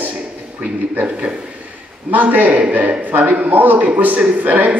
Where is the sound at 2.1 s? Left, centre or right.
Right.